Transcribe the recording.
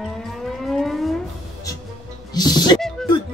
이씨.